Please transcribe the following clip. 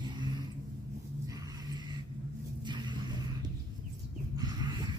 (no speech)